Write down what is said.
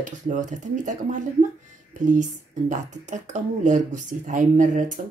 ለወተትም ይጠቅማልና please እንዳትጠቀሙ። ለእርጉዝ ሴት አይመረጥም።